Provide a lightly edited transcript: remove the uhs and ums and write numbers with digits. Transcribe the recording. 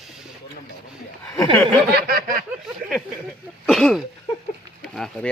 อ่ะ